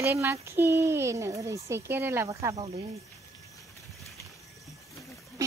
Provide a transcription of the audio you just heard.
माखिनो ओरैसै केरेलाबो खाबावदों।